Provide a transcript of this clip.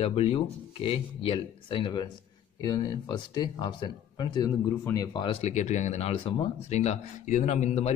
WKL. சரிங்களா friends? இது வந்து first option. Friends, இது வந்து குரூப் 1 ஃபாரஸ்ட்டில் கேட்டிருக்காங்க இந்த 4 சம்மும். சரிங்களா? இது வந்து நம்ம இந்த மாதிரி.